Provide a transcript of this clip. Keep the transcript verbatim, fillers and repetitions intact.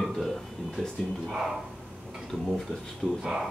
The intestine to to move the stools.